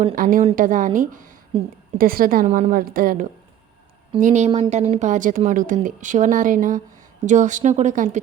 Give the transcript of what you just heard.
అని ఉంటుందా అని దశరథ అనుమానపడతాడు. నేనేమంటానని పారిజాతం అడుగుతుంది. శివనారాయణ జ్యోత్స్న కూడా.